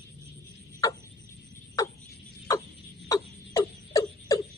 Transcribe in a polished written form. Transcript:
(no speech)